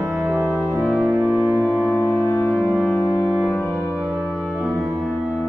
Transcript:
(no speech)